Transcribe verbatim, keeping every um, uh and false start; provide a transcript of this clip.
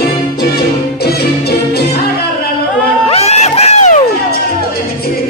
Agárralo, guarda.